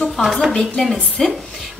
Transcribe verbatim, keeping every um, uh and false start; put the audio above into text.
Çok fazla beklemesin.